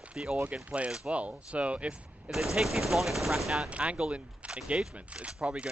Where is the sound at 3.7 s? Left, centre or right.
Right.